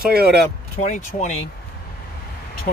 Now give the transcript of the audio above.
Toyota 2020.